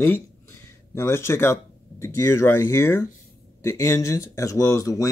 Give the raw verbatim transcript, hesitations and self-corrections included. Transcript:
Neat. Now let's check out the gears right here, the engines, as well as the wings.